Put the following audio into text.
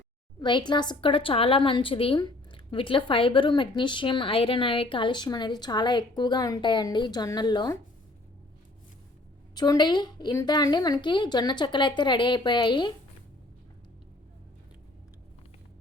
Weight loss కూడా చాలా మంచిది. వీటిలో fibre, magnesium, iron అవి కాల్షియం అనేది చాలా ఎక్కువగా ఉంటాయండి జొన్నల్లో. చూడండి, ఇంత అండి మనకి జొన్న చెక్కలు అయితే రెడీ అయిపోయాయి.